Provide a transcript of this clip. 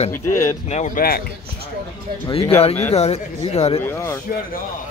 We did. Now we're back. Oh, you got it. You got it. You got it. We are. Shut it off.